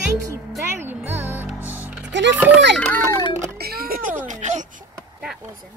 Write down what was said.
Thank you very much. It's gonna fall. Oh no! That wasn't.